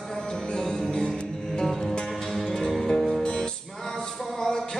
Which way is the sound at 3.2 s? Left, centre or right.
Left.